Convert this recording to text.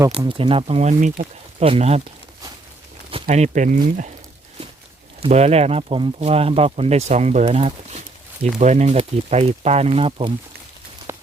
ผมจะนับบางวันมีจักต้นนะครับ อันนี้เป็น เบอร์แรกนะครับผมเพราะว่าบ้าผลได้สองเบอร์นะครับ อีกเบอร์หนึ่งก็ตีไปอีกป้าหนึ่งนะครับผม